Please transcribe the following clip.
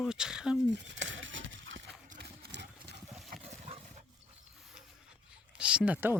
참 신났다.